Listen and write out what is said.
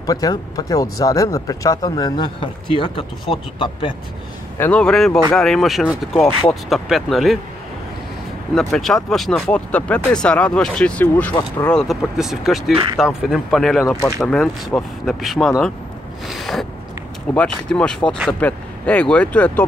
Пътя отзаде, напечатан на една хартия като фототапет. Едно време в България имаше едно такова фототапет, нали? Напечатваш на фототапета и се радваш, че си уж в природата, пък ти си вкъщи там в един панелен апартамент на Пишмана. Обаче като имаш фототапет. Ей го, ето е то.